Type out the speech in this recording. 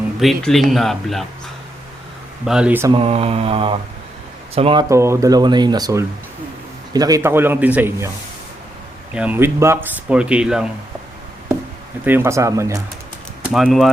Breitling na black. Bali sa mga to, dalawa na yung nasold. Pinakita ko lang din sa inyo. Yan, with box, 4K lang. Ito yung kasama niya. Manual.